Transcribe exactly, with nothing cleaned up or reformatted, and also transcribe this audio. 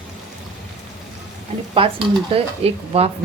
आणि पाच मिनटं एक वाफ.